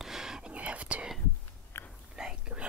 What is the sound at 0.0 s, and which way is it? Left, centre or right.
Whispering, centre.